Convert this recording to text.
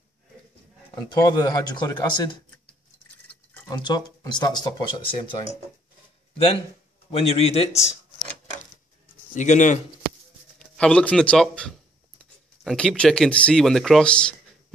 And pour the hydrochloric acid on top and start the stopwatch at the same time. Then, when you read it, you're going to have a look from the top and keep checking to see when the cross